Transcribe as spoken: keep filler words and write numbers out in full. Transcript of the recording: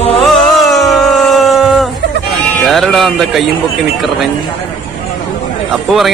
யாரடா அந்த கையும் പൊക്കി നിക്കറവൻ? അപ്പൊ.